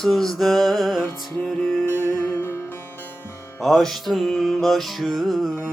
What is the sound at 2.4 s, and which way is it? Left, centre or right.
Music, left.